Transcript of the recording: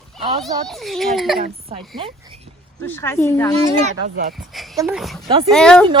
Azat schreit die ganze Zeit, ne? Du schreist die ganze Zeit, Azat. Das ist nicht in